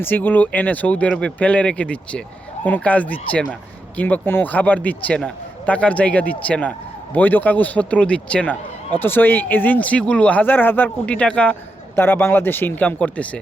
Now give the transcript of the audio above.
এজেন্সিগুলো এনে সৌদি আরবে ফেলে রেখে দিচ্ছে, কোনো কাজ দিচ্ছে না, কিংবা কোনো খাবার দিচ্ছে না, টাকার জায়গা দিচ্ছে না, বৈধ কাগজপত্র দিচ্ছে না। অথচ এই এজেন্সিগুলো হাজার হাজার কোটি টাকা তারা বাংলাদেশে ইনকাম করতেছে।